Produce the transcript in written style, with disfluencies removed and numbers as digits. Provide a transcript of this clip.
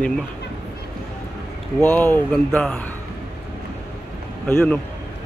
Wow, ganda. Ayun oh.